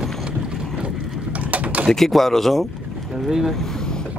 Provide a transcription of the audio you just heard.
¿De qué cuadro son? De River.